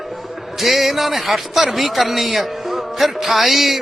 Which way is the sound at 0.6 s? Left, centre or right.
Centre.